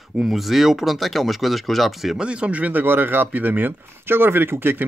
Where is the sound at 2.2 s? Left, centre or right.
Right.